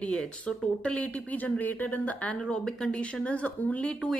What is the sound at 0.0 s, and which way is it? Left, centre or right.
Speech, centre.